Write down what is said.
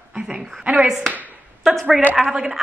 I think. Anyways, let's read it. I have like an